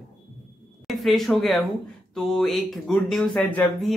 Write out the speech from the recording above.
Fresh हो गया हूँ। तो एक गुड न्यूज है, जब भी